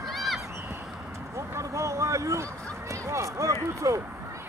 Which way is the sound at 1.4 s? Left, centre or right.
Right.